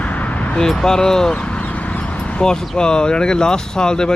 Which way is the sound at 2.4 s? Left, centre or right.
Centre.